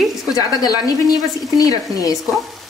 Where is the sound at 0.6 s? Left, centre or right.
Left.